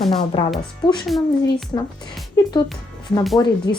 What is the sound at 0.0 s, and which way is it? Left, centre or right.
Speech, centre.